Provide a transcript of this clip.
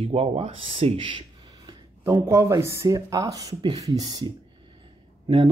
Igual a 6. Então, qual vai ser a superfície? Né?